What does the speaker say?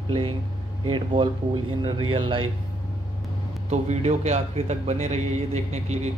Playing 8 ball pool in real life. तो video के आखिरी तक बने रहिए ये देखने के लिए कि।